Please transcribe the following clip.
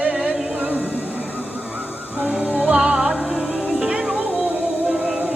보안예로.